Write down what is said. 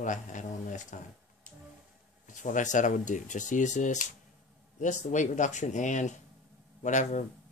What I had on last time. That's what I said I would do. Just use this, the weight reduction, and whatever.